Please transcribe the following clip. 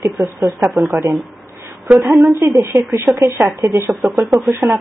ভিত্তিপ্রস্তর স্থাপন করেন। প্রধানমন্ত্রী দেশের কৃষকের স্বার্থে যেসব প্রকল্প ঘোষণা।